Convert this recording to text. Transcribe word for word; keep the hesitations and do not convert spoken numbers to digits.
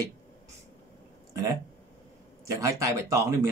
ណាចឹងហើយតែបៃតងនេះមាន។